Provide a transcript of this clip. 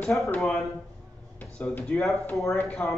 Tougher one. So they do have 4 in common.